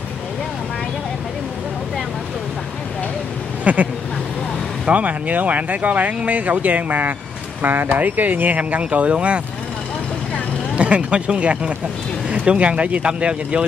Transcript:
Vậy chắc là mai chắc em phải đi mua cái khẩu trang mà cười sẵn em để em mặc. Có mà hình như ở ngoài anh thấy có bán mấy khẩu trang mà để cái nhe hàm răng cười luôn á. Có súng răng nữa. Có súng răng. Súng răng để Duy Tâm đeo nhìn vô.